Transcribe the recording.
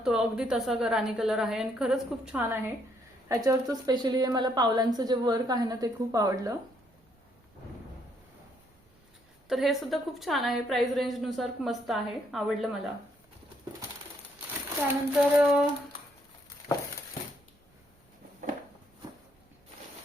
तो अगदी तसा राणी कलर आहे आणि खरंच खूप छान आहे. ह्याच्यावरचं स्पेशली हे मला पावलांचं जे वर्क आहे ना, ते खूप आवडलं. तर हे सुद्धा खूप छान आहे, प्राइस रेंजनुसार मस्त आहे, आवडलं मला. त्यानंतर.